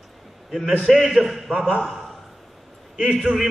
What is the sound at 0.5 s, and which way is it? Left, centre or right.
A man's voice, centre.